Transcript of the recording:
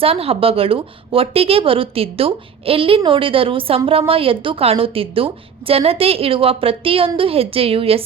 ಹಬ್ಬಗಳು ಒಟ್ಟಿಗೆ ಬರುತ್ತಿದ್ದು, ಎಲ್ಲಿ ನೋಡಿದರೂ ಸಂಭ್ರಮ ಎದ್ದು ಕಾಣುತ್ತಿದ್ದು, ಜನತೆ ಇಡುವ ಪ್ರತಿಯೊಂದು ಹೆಜ್ಜೆಯು.